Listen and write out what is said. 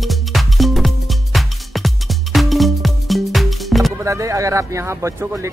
आपको बता दें, अगर आप यहाँ बच्चों को लेकर